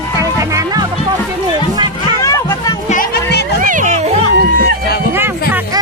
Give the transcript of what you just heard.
ใจขนาดนอกกระโปรงสีเหลืองมา อ้าวก็ตั้งใจมาเต้นเลย งามคัก.